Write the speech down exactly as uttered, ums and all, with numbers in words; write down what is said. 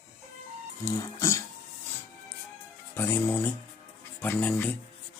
பதிமூணு பன்னெண்டு.